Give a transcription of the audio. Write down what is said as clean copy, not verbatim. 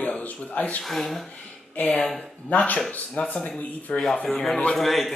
Oreos with ice cream and nachos. Not something we eat very often here in Israel.